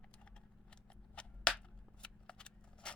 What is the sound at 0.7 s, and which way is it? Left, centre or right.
Shuffling cards, centre.